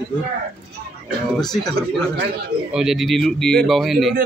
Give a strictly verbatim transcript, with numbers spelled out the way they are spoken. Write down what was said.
Dibersihkan. Oh, jadi di di bawah ini.